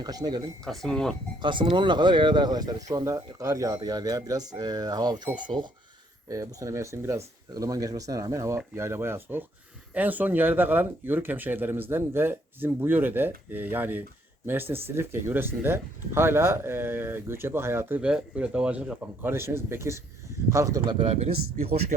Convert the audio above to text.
Kaçında geldin? Kasım'ın 10. Kasım'ın 10'una kadar yaylada arkadaşlar. Şu anda kar yağdı yaylaya. Biraz hava çok soğuk. Bu sene mevsim biraz ılıman geçmesine rağmen hava yayla bayağı soğuk. En son yaylada kalan yörük hemşehrilerimizden ve bizim bu yörede yani Mersin Silifke yöresinde hala göçebe hayatı ve böyle davacılık yapan kardeşimiz Bekir Kalktır'la beraberiz. Bir hoş geldin.